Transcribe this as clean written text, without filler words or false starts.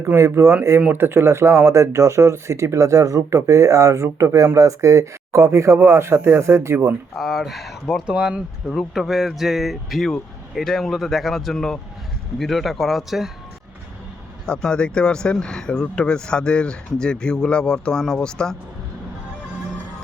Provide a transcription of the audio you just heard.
Everyone, এই মুহূর্তে চলে আসলাম আমাদের যশোর সিটি প্লাজার রুপটপে। আর রুপটপে আমরা আজকে কফি খাবো, আর সাথে আছে জীবন। আর বর্তমান রুপটপের যে ভিউ, এটাই মূলত দেখানোর জন্য ভিডিওটা করা হচ্ছে। আপনারা দেখতে পাচ্ছেন রুপটপের ছাদের যে ভিউগুলা, বর্তমান অবস্থা।